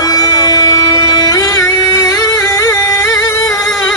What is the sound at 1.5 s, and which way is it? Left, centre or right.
Music, left.